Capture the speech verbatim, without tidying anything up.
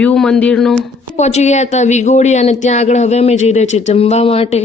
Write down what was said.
View મંદિરનો. પહોંચી ગયા હતા વિગોડી અને ત્યાં આગળ હવે અમે જઈ રહ્યા છીએ જમવા માટે.